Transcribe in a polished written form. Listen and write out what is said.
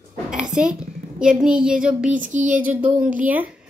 ऐसे ये अपनी ये जो बीच की ये जो दो उंगलियां।